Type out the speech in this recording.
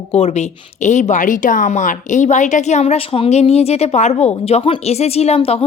করবে। এই বাড়িটা আমার, এই বাড়িটা কি আমরা সঙ্গে নিয়ে যেতে পারবো? যখন এসেছিলাম তখন।